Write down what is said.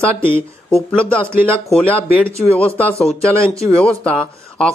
साठी उपलब्ध असलेल्या खोल्या, बेडची व्यवस्था, शौचालयांची व्यवस्था.